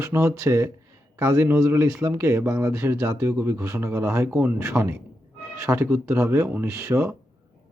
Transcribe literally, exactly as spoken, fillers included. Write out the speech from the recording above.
প্রশ্ন হচ্ছে, কাজী নজরুল ইসলামকে বাংলাদেশের জাতীয় কবি ঘোষণা করা হয় কোন সনে? সঠিক উত্তর হবে উনিশশো।